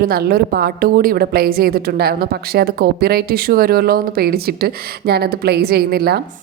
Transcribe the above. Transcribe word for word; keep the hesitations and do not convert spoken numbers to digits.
ഒരു നല്ലൊരു പാട്ട് കൂടി ഇവിടെ പ്ലേ ചെയ്തിട്ടുണ്ടായിരുന്നു. പക്ഷേ അത് കോപ്പിറൈറ്റ് ഇഷ്യൂ വരുമല്ലോ എന്ന് പേടിച്ചിട്ട് ഞാനത് പ്ലേ ചെയ്യുന്നില്ല.